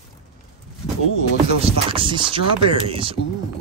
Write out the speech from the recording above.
Ooh, look at those foxy strawberries. Ooh.